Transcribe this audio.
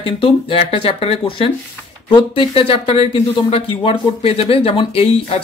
কিন্তু একটা চ্যাপ্টারের কোশ্চেন, প্রত্যেকটা চ্যাপ্টারের কিন্তু তোমরা কিউআর কোড পেয়ে যাবে। যেমন এই